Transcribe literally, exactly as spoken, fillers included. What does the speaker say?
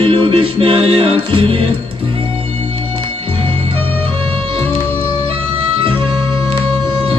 Любіш мяне ці не?